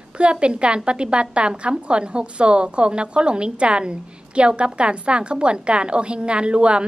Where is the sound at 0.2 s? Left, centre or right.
Right.